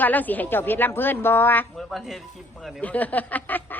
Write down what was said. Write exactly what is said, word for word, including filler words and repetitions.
เราสิให้เจ้าเพชรลำเพิ่นบ่ เมื่อประเทศคลิปเมื่อนี้ว่า